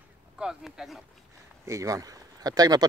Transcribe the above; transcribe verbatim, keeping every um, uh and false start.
Akkor az, mint tegnap. Így van. Hát tegnap a